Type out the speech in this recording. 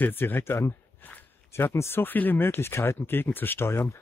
Jetzt direkt an. Sie hatten so viele Möglichkeiten, gegenzusteuern.